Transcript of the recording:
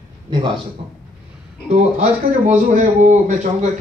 निभा सकूँ। तो आज का जो मौजू है वो मैं चाहूँगा।